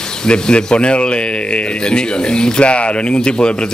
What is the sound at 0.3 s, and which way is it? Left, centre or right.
Speech, left.